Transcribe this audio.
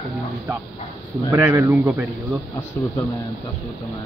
Di novità sul breve e lungo periodo. Assolutamente, assolutamente.